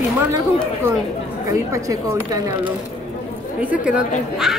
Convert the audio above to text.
Voy a hablar con Kabir Pacheco, ahorita le hablo. Me dices que no te...